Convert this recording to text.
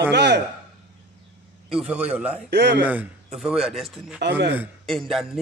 Amen. He will favor your life. Amen. He will favor your destiny. Amen. In the name.